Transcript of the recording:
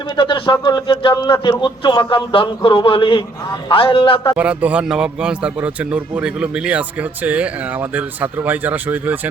তুমি তাদের সকলকে জান্নাতের উচ্চ মাকাম দান করো মালিক। আয় আল্লাহ। পাড়া, দোহার, নবাবগঞ্জ, তারপর হচ্ছে নূরপুর, এগুলো মিলিয়ে আজকে হচ্ছে আমাদের ছাত্র ভাই যারা শহীদ হয়েছেন।